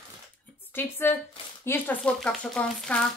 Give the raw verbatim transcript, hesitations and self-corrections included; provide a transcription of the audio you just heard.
Chipsy, jeszcze słodka przekąska.